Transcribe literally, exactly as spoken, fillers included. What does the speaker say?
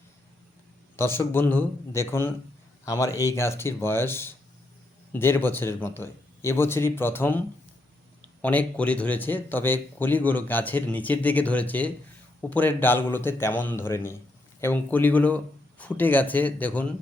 দর্শক বন্ধু, দেখুন আমার এই গাছটির বয়স দেড় বছরের মতো। এবছরই প্রথম অনেক কলি ধরেছে, তবে কলিগুলো গাছের নিচের দিকে ধরেছে, উপরের ডালগুলোতে তেমন ধরেনি এবং কলিগুলো ফুটে গেছে। দেখুন।